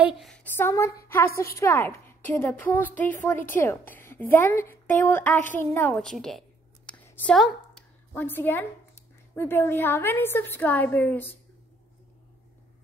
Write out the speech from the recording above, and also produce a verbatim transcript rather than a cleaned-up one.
Someone has subscribed to the Pools three forty-two. Then they will actually know what you did. So, once again, we barely have any subscribers.